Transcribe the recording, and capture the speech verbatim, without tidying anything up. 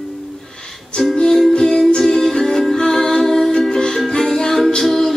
今天天气很好，太阳出。